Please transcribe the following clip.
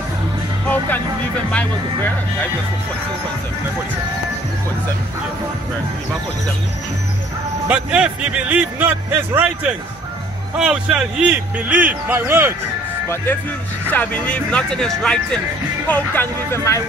How can you believe in my words? Where? I was 46, 47, 47. 47? Yeah. Right. About 47. But if ye believe not his writings, how shall ye believe my words? But if you shall believe not in his writings, how can you believe in my